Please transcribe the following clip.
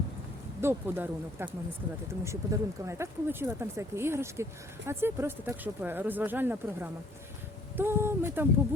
До подарунок, так можна сказати, тому що подарунки вона і так отримала, там всякі іграшки, а це просто так, щоб розважальна програма. То ми там побули.